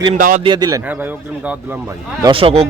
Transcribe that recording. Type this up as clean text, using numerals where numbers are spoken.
অগ্রিম দাওয়াত দিয়ে দিলেন? হ্যাঁ ভাই, অগ্রিম দাওয়াত দিলাম ভাই। দর্শক।